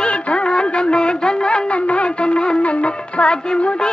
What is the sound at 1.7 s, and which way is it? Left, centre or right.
Music, left.